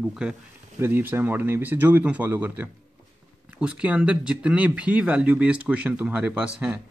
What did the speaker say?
Book है, Pradeep sir, modern ABC, जो भी तुम फॉलो करते हो, उसके अंदर जितने भी value based question तुम्हारे पास हैं।